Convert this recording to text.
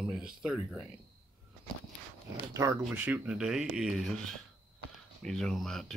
Is 30 grain. The target we're shooting today is, let me zoom out to